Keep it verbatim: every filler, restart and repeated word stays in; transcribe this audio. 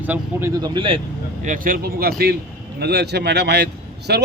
सर्व पूर्ण इथे जमलेले आहेत. या शहर प्रमुख असतील, नगराध्यक्ष मॅडम आहेत, सर्व.